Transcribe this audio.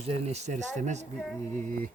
Üzerine ister istemez bir